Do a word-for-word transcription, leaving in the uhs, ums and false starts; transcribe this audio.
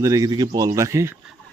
এদিকে বল রাখে।